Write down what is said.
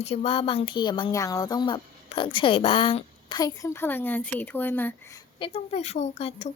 คิดว่าบางทีอะบางอย่างเราต้องแบบเพิกเฉยบ้างไพ่ขึ้นพลังงานสี่ถ้วยมา ไม่ต้องไปโฟกัสทุก